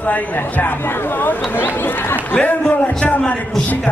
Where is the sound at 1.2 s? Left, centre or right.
Left.